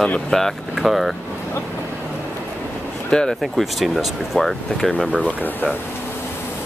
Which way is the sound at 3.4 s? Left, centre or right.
Centre.